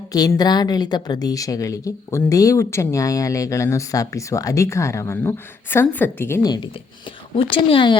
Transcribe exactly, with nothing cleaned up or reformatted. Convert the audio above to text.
ಕೇಂದ್ರಾಡಳಿತ ಪ್ರದೇಶಗಳಿಗೆ ಒಂದೇ ಉಚ್ಚ ನ್ಯಾಯಾಲಯಗಳನ್ನು ಸ್ಥಾಪಿಸುವ ಅಧಿಕಾರವನ್ನು ಸಂಸತ್ತಿಗೆ ನೀಡಿದೆ. ಉಚ್ಚ ನ್ಯಾಯಾಲಯ.